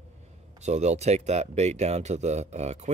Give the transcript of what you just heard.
So they'll take that bait down to the queen.